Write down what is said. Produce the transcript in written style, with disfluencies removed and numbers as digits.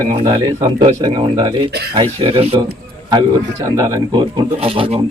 ఉండాలి, సంతోషంగా ఉండాలి, ఐశ్వర్యంతో అభివృద్ధి చెందాలని కోరుకుంటూ ఆ భగవంతుడు.